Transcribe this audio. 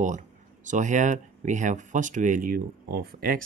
So here we have first value of x.